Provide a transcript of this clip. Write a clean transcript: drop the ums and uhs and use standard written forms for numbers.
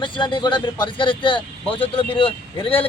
సమస్యలన్నీ కూడా మీరు పరిష్కరిస్తే భవిష్యత్తులో మీరు 20,000.